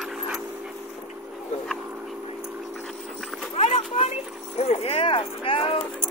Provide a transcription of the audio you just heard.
Right up, Bonnie? Yeah, no.